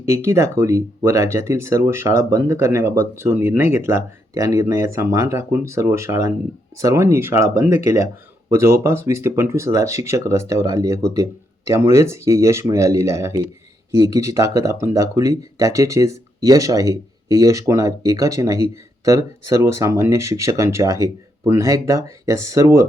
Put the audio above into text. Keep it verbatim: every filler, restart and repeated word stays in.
एकी दाखवली व राज्यातील सर्व शाळा बंद करण्याबाबत जो निर्णय घेतला, त्या निर्णयाचा मान राखून सर्व शाळां सर्वांनी शाळा बंद केल्या व जवळपास वीस ते पंचवीस हजार शिक्षक रस्त्यावर आले होते. त्यामुळेच हे यश मिळालेले आहे. ही एकीची ताकद आपण दाखवली, त्याचेच हे यश आहे. हे यश कोणा एकाचे नाही, तर सर्वसामान्य शिक्षकांचे आहे. पुन्हा एकदा या सर्व.